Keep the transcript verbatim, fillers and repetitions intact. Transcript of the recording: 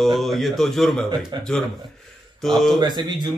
तो ये तो जुर्म है भाई, जुर्म है। तो आप तो वैसे भी जुर्म।